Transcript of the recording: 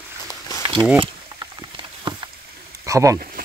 그리고 가방.